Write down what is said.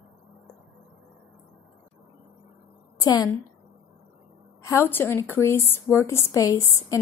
10. How to increase workspace in